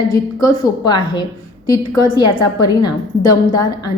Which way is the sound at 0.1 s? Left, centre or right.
Centre.